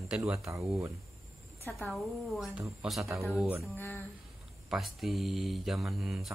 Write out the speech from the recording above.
Teh 2 tahun. Setahun. Oh, setahun. Setengah. Pasti zaman.